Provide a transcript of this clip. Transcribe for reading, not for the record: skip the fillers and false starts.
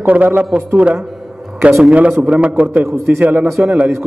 Recordar la postura que asumió la Suprema Corte de Justicia de la Nación en la discusión.